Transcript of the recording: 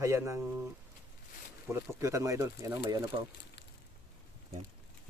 Ayan ng pulot pukyutan mga idol. Yan oh, may ano pa oh. Yan.